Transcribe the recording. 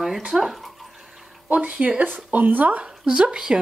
Und hier ist unser Süppchen.